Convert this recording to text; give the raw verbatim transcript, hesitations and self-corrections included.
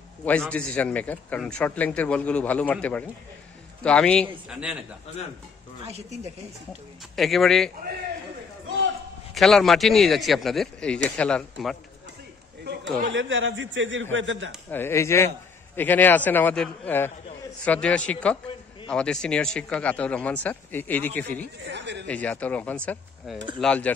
Wise decision maker, কারণ short লেংথের বলগুলো ভালো মারতে পারেন। তো আমি একেবারে খেলার মাঠে নিয়ে যাচ্ছি আপনাদের, এই যে খেলার মাঠ। তো এই যে এখানে আছেন আমাদের শ্রদ্ধেয় শিক্ষক, আমাদের সিনিয়র শিক্ষক আতাউর রহমান স্যার। এইদিকে ফিরি, এই যে আতাউর রহমান স্যার, লাল।